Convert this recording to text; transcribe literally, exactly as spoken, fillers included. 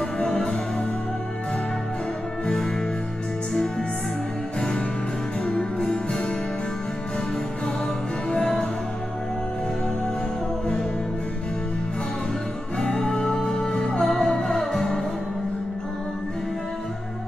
Road to Tennessee. On the road, on the road, on the road.